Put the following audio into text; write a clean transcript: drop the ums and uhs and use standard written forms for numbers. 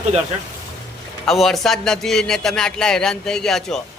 દર્શન. આ વરસાદ નથી ને તમે આટલા હેરાન થઈ ગયા છો.